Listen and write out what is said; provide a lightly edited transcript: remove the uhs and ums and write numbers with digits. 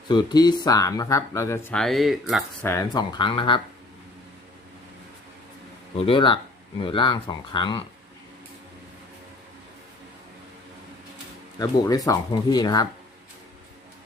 สูตรที่3นะครับ เราจะใช้หลักแสน2ครั้งนะครับ บวกด้วยหลักหน่วยล่าง2ครั้ง แล้วบวกด้วย2คงที่นะครับ